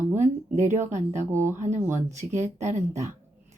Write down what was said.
은 내려간다고 하는 원칙에 따른다.